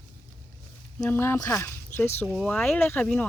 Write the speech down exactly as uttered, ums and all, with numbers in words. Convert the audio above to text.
งามๆค่ะ สวยๆเลยค่ะพี่น้อง